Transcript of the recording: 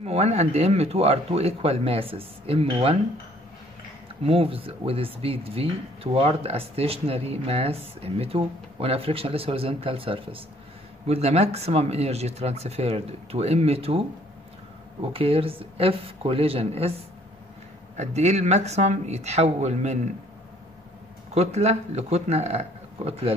M1 and M2 are two equal masses. M1 moves with speed v toward a stationary mass M2 on a frictionless horizontal surface. With the maximum energy transferred to M2 occurs if collision is. قد إيه ال maximum يتحول من كتلة لكتلة كتلة؟